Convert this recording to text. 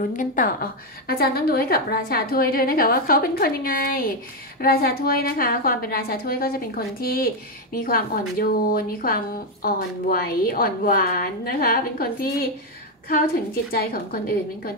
ลุ้นกันต่ออาจารย์ต้องดูให้กับราชาถ้วยด้วยนะคะว่าเขาเป็นคนยังไง ราชาถ้วยนะคะ ความเป็นราชาถ้วยก็จะเป็นคนที่มีความอ่อนโยน มีความอ่อนไหวอ่อนหวานนะคะ เป็นคนที่เข้าถึงจิตใจของคนอื่น เป็นคน